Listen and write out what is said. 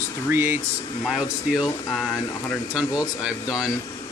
3/8 mild steel on 110 volts. I've done